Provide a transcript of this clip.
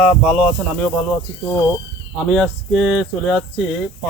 ভালো আছেন, আমিও ভালো আছি। তো আমি আজকে চলে যাচ্ছি।